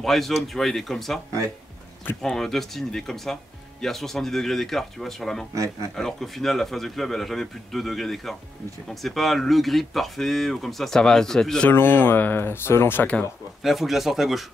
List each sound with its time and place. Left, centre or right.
0.0 s speech: centre
2.2 s speech: centre
11.7 s speech: left
13.6 s speech: centre